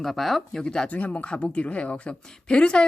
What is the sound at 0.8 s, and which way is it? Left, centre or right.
A woman's voice, left.